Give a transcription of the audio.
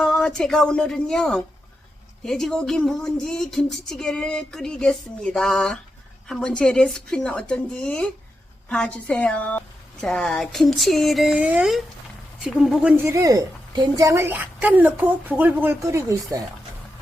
제가 오늘은요, 돼지고기 묵은지 김치찌개를 끓이겠습니다. 한번 제 레시피는 어떤지 봐주세요. 자, 김치를 지금 묵은지를 된장을 약간 넣고 부글부글 끓이고 있어요.